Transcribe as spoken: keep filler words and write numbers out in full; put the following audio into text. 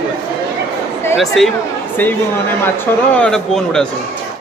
ଏଟା ସେଇ ସେଇ ମାନେ ମାଛର ଏଟା ବୋନ୍ ଗୁଡ଼ା ସବୁ।